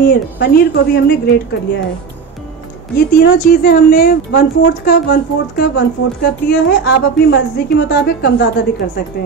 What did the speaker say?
पनीर को भी हमने ग्रेट कर लिया है। ये तीनों चीज़ें हमने 1/4 cup, 1/4 cup, 1/4 cup लिया है। आप अपनी मर्ज़ी के मुताबिक कम ज़्यादा भी कर सकते हैं।